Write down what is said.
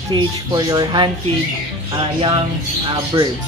Cage for your hand feed young birds.